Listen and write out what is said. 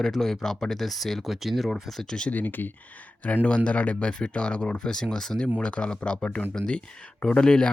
రేట్లో ఈ ప్రాపర్టీ అయితే సేల్కి వచ్చింది. రోడ్ ఫేస్ వచ్చేసి దీనికి 270 ఫీట్ల వరకు రోడ్ ఫేసింగ్ వస్తుంది. 3 ఎకరాల ప్రాపర్టీ ఉంటుంది. టోటల్ ఈ ల్యాండ్.